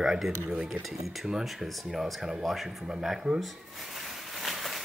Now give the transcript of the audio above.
I didn't really get to eat too much because, you know, I was kind of washing for my macros.